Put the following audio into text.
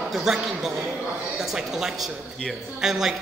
The Wrecking Ball that's like electric. Yeah. And like.